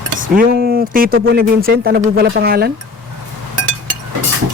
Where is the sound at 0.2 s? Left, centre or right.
Right.